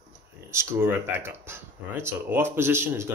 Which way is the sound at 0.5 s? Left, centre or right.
Centre.